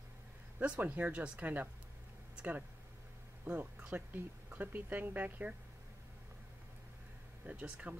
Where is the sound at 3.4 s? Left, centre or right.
Right.